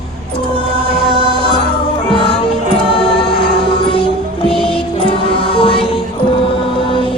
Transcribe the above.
กรีดร้าย